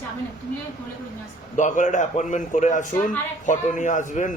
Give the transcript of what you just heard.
যাবে না, তুলে কোলে করে নিয়ে আসতে হবে। দরকার একটা অ্যাপয়েন্টমেন্ট করে আসুন, ফটো নিয়ে আসবেন।